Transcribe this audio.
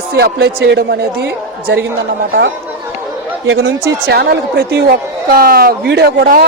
Apply చేయడం అనేది జరిగిందన్నమాట. ఇక నుంచి ఛానల్కి ప్రతి ఒక్క వీడియో కూడా.